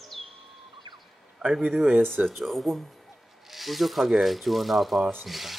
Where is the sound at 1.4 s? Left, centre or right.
Centre.